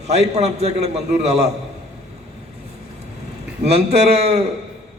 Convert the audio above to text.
हाही पण आमच्याकडे मंजूर झाला. नंतर.